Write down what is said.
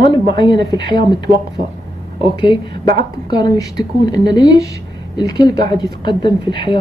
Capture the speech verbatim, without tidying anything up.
معينة في الحياة متوقفة. Okay، بعضكم كانوا يشتكون إنه ليش الكل قاعد يتقدم في الحياة.